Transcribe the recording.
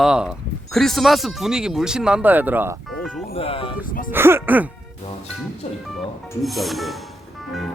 크리스마스 분위기 물씬 난다, 얘들아. 오, 좋은데. 크리스마스. 야, 진짜 이쁘다. 진짜 이거.